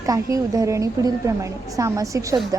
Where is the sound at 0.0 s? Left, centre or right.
Centre.